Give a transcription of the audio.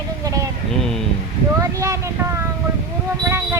எதுவும் கிடையாது. ம். ஜோதியா நின்னோம், அவங்களுக்கு உருவமெல்லாம்.